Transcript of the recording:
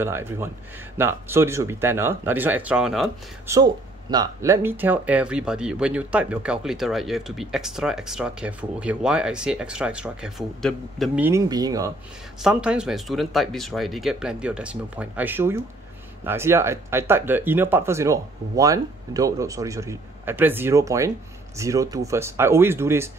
Everyone. Now, so this will be 10. Now this one extra one. So now let me tell everybody, when you type your calculator, right, you have to be extra, extra careful. Okay, why I say extra, extra careful? The meaning being, sometimes when students type this, right, they get plenty of decimal point. I show you. Now, see, I type the inner part first, you know. 1, no, sorry. I press 0.02 first. I always do this.